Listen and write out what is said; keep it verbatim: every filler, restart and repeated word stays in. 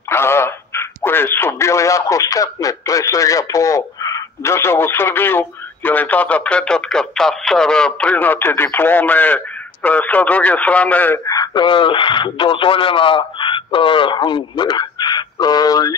Koje su bile jako štetne, pre svega po državu Srbiju, jer je tada pretat katastar, priznate diplome, sa druge strane dozvoljena.